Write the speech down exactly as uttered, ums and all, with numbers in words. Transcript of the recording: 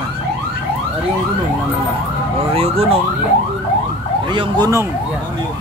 Riung Gunung namanya. Oh, Rio Gunung. Riung Gunung. Iya.